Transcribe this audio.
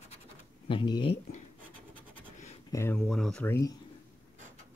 98 and 103.